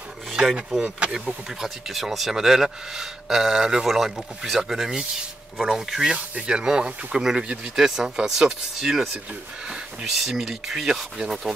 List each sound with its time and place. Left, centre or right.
0.3 s a sound: centre
0.8 s speech: right
1.6 s speech: centre
6.1 s speech: right; by 11.5 s centre